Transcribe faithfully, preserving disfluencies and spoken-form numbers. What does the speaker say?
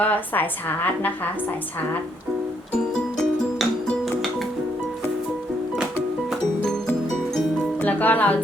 ก็สายชาร์จนะคะ สายชาร์จ แล้วก็เรา